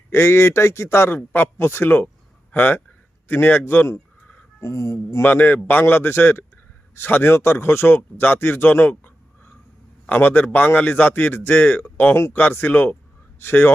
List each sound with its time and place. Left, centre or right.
0.1 s a man's voice: left
4.6 s speech: left
5.2 s a man's voice: left